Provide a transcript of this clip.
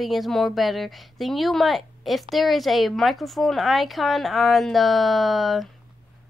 Is more better, then you might, if there is a microphone icon on the